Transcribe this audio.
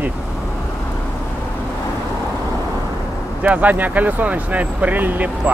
У тебя заднее колесо начинает прилипать.